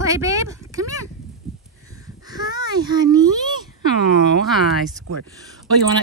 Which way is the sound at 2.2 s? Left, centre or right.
Centre.